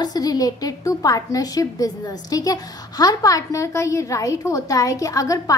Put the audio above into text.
Related to partnership business. ठीक है, हर partner का ये राइट होता है कि अगर